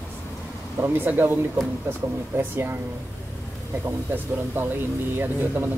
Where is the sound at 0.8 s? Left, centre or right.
Right.